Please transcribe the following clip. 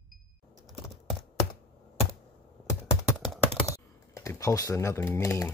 They posted another meme.